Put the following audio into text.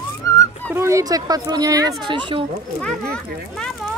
Króliczek, Patrunia jest, Krzysiu. Mamo!